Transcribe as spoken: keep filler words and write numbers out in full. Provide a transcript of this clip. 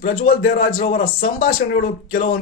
ಪ್ರಜ್ವಲ್ ದೇವರಾಜ್ ರವರ ಸಂಭಾಷಣೆಗಳು ಕೆಲವೊಂದು.